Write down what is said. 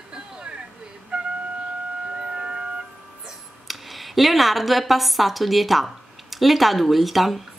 Leonardo è passato di età, l'età adulta.